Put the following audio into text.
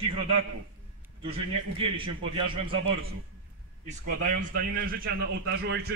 Rodaków, którzy nie ugięli się pod jarzmem zaborców i składając daninę życia na ołtarzu ojczyzny.